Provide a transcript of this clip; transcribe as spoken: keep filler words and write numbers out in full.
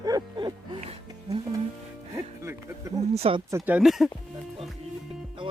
Sakit sa tiyan.